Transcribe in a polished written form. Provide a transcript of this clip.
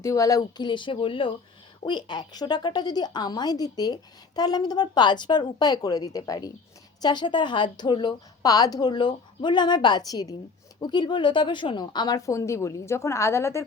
বুদ্ধিওয়ালা উকিল এসে বলল, ওই 100 টাকাটা যদি আমায় দিতে তাহলে আমি তোমার বাঁচবার উপায় করে দিতে পারি। চাষা তার হাত ধরলো, পা ধরলো, বলল, আমায় বাঁচিয়ে দিন। উকিল বলল, তবে শোনো আমার ফন্দি বলি, যখন আদালতের।